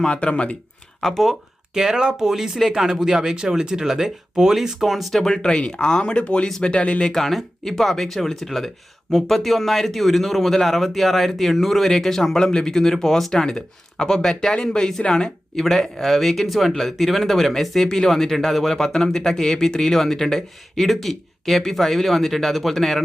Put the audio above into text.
മാത്രം മതി. അപ്പോൾ കേരള പോലീസിലേക്കാണ് പുതിയ അപേക്ഷ വിളിച്ചിട്ടുള്ളത്. Police constable trainee, armed police ബറ്റാലിയനിലേക്കാണ് ഇപ്പോൾ അപേക്ഷ വിളിച്ചിട്ടുള്ളത്. 31,100 മുതൽ 66,800 വരെയൊക്കെ ശമ്പളം ലഭിക്കുന്ന ഒരു പോസ്റ്റാണിത്. അപ്പോൾ ബറ്റാലിയൻ ബേസിലാണ് ഇവിടെ വേക്കൻസി വന്നിട്ടുള്ളത്. തിരുവനന്തപുരം SAPയിൽ വന്നിട്ടുണ്ട്, അതുപോലെ പത്തനംതിട്ട KP 3-ൽ വന്നിട്ടുണ്ട്, ഇടുക്കി KP 5-ൽ വന്നിട്ടുണ്ട്, അതുപോലെ തന്നെ.